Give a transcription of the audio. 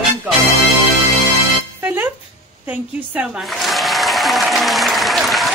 Own goal. Philip, thank you so much.